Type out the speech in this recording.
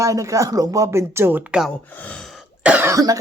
นะคะ หลวงพ่อเป็นโจทย์เก่า นะ